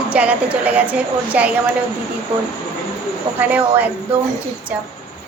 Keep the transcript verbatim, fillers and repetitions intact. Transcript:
জায়গাতে চলে গেছে, ওর জায়গা মানে ওর দিদির কোল, ওখানে ও একদম চুপচাপ।